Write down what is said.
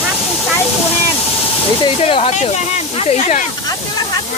Inside two hand. Ita, ita, hati. Ita, ita.